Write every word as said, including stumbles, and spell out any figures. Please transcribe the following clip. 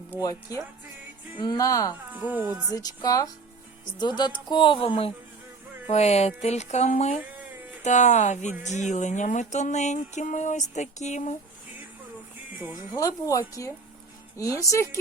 Глибокі, на гудзичках з додатковими петельками та відділеннями тоненькими, ось такими. Дуже глибокі. Інших.